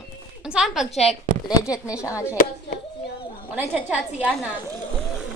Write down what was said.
Unsaan pag-check? Legit ni siya nga check. Wala chat-chat si Ana.